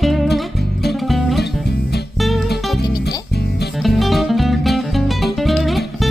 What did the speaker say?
書いてみて。好きなの。